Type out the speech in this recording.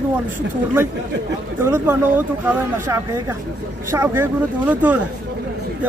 Waanu isu tuurnay, dowlad baa noo dulqaadanayna shacabkayaga, shacabkayaguna dowladdooda.